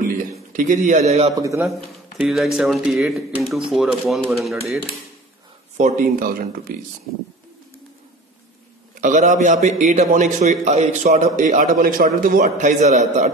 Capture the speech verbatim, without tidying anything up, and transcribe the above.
ली है, ठीक है जी। ये आ जाएगा आपका कितना, three lakh seventy eight into four upon one hundred eight, fourteen thousand rupees. अगर आप यहाँ पे एट अपॉन एक सौ एक सौ आठ आठ अपॉन एक सौ आठ तो वो अट्ठाईस हजार आता।